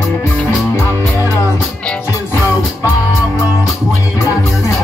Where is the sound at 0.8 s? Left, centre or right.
Left.